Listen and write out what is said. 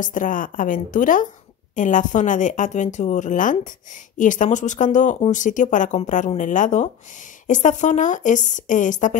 Nuestra aventura en la zona de Adventureland y estamos buscando un sitio para comprar un helado. Esta zona está